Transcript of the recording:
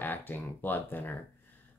Acting blood thinner.